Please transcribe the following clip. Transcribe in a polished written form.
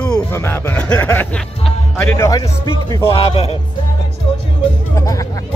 From ABBA. I didn't know how to speak before ABBA.